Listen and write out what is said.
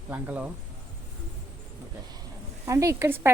లంకలో. ఓకే. అంటే ఇక్కడ.